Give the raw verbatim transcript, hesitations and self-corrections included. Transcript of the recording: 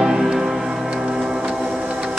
(no speech)